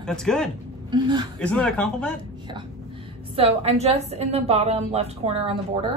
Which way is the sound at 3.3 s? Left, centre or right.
Centre.